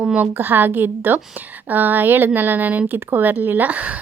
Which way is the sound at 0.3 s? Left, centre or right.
Right.